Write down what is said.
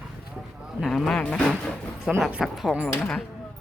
หนามากนะคะสำหรับสักทองเรานะคะ